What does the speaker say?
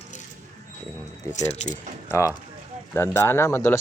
20, 30. Oh. Dandahan na, madulas.